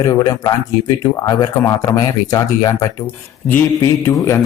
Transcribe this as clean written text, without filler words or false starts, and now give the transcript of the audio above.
രൂപയുടെയും plan GP2 ആയവർക്ക് മാത്രമേ recharge ചെയ്യാൻ പറ്റൂ. GP2 എന്ന.